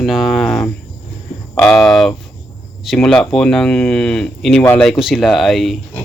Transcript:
Na simula po ng iniwalay ko sila ay